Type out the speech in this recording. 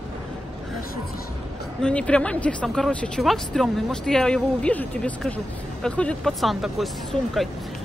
Ну, не прямым текстом. Короче, чувак стрёмный. Может, я его увижу, тебе скажу. Подходит пацан такой с сумкой.